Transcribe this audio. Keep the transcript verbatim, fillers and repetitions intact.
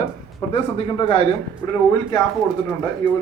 പ്രത്യേകം ശ്രദ്ധിക്കേണ്ട ഒരു കാര്യം, ഇവിടെ ഒരു ഓയിൽ ക്യാപ്പ് കൊടുത്തിട്ടുണ്ട്. ഈ ഓയിൽ.